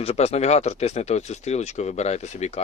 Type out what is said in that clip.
GPS-навігатор, тиснете оцю стрілочку, вибираєте собі карту.